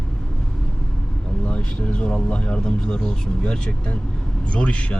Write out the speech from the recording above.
Allah işleri zor, Allah yardımcıları olsun. Gerçekten zor iş yani.